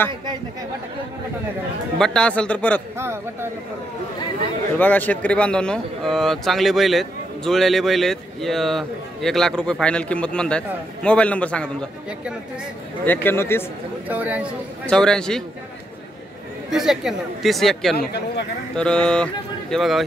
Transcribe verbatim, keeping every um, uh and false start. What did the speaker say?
काही नाही, काही बटा केस बटा नाही करायचा. बट्टा असेल तर परत. हा, बटा परत. तर बघा शेतकरी बांधवांनो, अं, चांगले बैल आहेत, जुळलेले बैल आहेत. य- एक लाख रुपये फायनल किंमत म्हणतायत. मोबाईल नंबर सांगा तुमचा. एक्क्याण्णव तीस. एक्क्याण्णव तीस. चौऱ्याऐंशी. चौऱ्याऐंशी. तीस एक्क्याण्णव. तीस एक्क्याण्णव. तर अं, हे बघा.